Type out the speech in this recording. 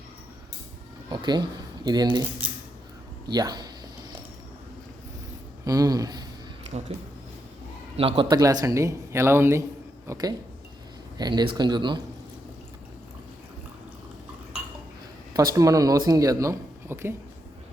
Okay, ఇదేంది? Yeah, okay, నా కొత్త గ్లాస్ అండి, ఎలా ఉంది? ఓకే, అండ్ వేసుకొని చూద్దాం. ఫస్ట్ మనం నోసింగ్ చేద్దాం. ఓకే.